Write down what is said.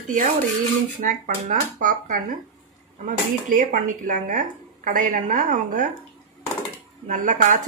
ஹெல்த்தியாக ஒரு evening snack பண்ணலாம். பாப்கார்னு நம்ம வீட்டிலையே பண்ணிக்கலாங்க. கடையிலன்னா அவங்க நல்லா காய்ச்ச.